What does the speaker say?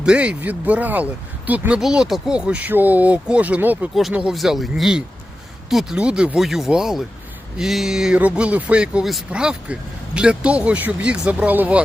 Людей відбирали. Тут не було такого, що кожен оп і кожного взяли. Ні. Тут люди воювали і робили фейкові справки для того, щоб їх забрали в армію.